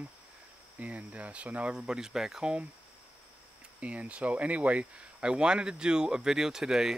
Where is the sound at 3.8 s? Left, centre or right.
Right.